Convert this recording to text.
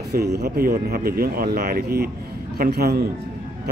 สื่อภาพยนตร์นะครับหรือเรื่องออนไลน์อะไรที่ค่อนข้าง